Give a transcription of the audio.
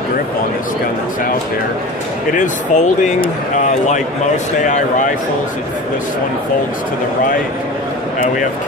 Grip on this gun that's out there. It is folding like most AI rifles. This one folds to the right. We have